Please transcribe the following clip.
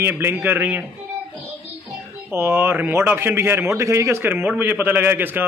हैं, ब्लिंक कर रही हैं। और रिमोट ऑप्शन भी है, रिमोट दिखाइएगा इसका। रिमोट मुझे पता लगा है कि इसका।